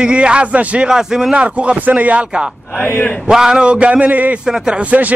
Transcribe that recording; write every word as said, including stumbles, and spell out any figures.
Gii Xasan Shiikhaa siminaar ku qabsanaya halkaa, waxaana hogaaminayey Senatar Xuseen.